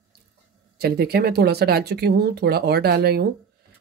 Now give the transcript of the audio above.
चलिए देखें, मैं थोड़ा सा डाल चुकी हूँ, थोड़ा और डाल रही हूँ।